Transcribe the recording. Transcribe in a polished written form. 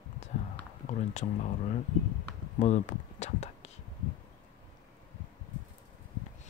자, 오른쪽 마우스를 모든 창 닫기.